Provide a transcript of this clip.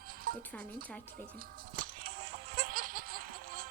Lütfen beni takip edin.